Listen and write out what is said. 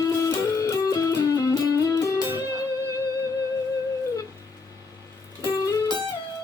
(no speech)